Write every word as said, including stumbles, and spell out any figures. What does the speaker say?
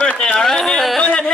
Birthday, all right, man? Go ahead.